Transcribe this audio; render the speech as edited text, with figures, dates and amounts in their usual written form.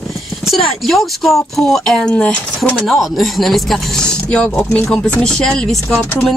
Sådär, jag ska på en promenad nu när vi ska, jag och min kompis Michelle, vi ska promenera.